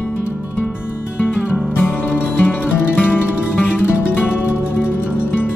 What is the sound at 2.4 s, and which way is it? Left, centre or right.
Music, left.